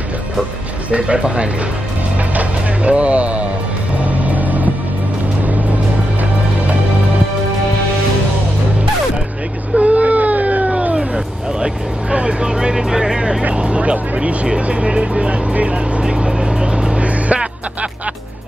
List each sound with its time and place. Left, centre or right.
1.0 s speech: right
2.3 s music: right
9.8 s baby cry: right
11.6 s vehicle: right
13.6 s speech: right
16.3 s music: centre